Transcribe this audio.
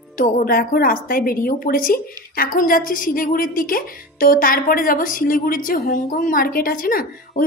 তো দেখো রাস্তায় বেরিয়েও পড়েছি, এখন যাচ্ছি শিলিগুড়ির দিকে। তো তারপরে যাব শিলিগুড়ির যে Hong Kong market আছে না, ওই